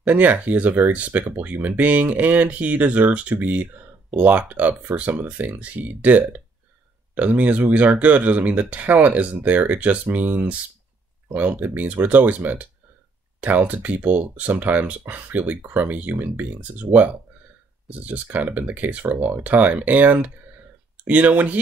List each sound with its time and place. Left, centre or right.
0.0 s speech: right